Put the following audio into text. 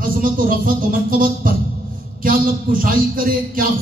अज़मत व रफ़त व मर्तबत पर क्या लब कुशाई करे, क्या।